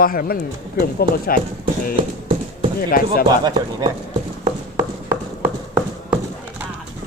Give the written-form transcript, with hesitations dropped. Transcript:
ให้มันเพิ่มความรสชาติให้มีการ คือบ่กว่าว่าเดี๋ยวนี้แม่